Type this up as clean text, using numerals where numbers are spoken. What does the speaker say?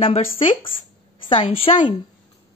Number 6, sunshine.